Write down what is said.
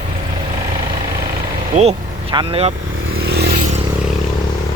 โอ้ชันเลยครับ